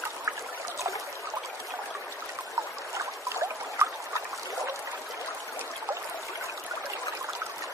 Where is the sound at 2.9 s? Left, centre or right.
Right.